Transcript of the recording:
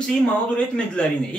Kimseyi mağdur etmediler yine.